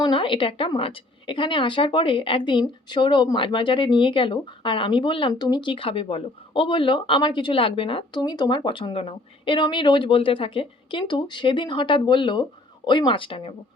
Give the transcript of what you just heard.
না, এটা একটা মাছ। এখানে আসার পরে একদিন সৌরভ মাছ বাজারে নিয়ে গেল, আর আমি বললাম তুমি কি খাবে বলো। ও বলল আমার কিছু লাগবে না, তুমি তোমার পছন্দ নাও। এরমই রোজ বলতে থাকে, কিন্তু সেদিন হঠাৎ বলল ওই মাছটা নেব।